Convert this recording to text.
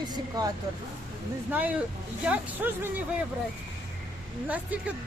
Секатор. Не знаю, як, що ж мені вибрати. Настільки.